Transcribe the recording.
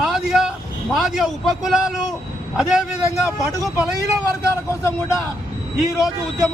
మాదిగ ఉపకులాలు, అదేవిధంగా బడుగు బలహీన వర్గాల కోసం కూడా ఈరోజు ఉద్యమం.